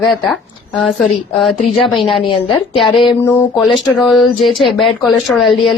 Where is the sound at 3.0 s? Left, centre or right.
Centre.